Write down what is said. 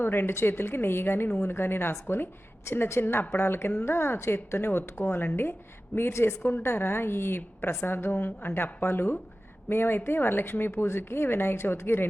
రెండు చేతులకి నెయ్యి కానీ నూనె కానీ రాసుకొని చిన్న చిన్న అప్పడాల కింద చేత్తోనే ఒత్తుకోవాలండి. మీరు చేసుకుంటారా ఈ ప్రసాదం అంటే అప్పాలు? మేమైతే వరలక్ష్మి పూజకి, వినాయక చవితికి.